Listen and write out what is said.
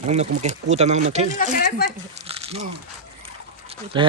Uno como que escuta, no, aquí. No.